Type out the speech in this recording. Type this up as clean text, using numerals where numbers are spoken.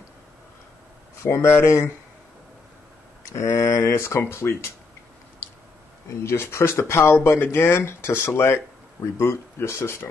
Formatting, and it's complete. And you just push the power button again to select reboot your system.